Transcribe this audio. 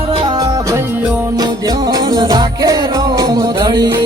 ભાઈઓનું ધ્યાન રાખે રોમ ધણી.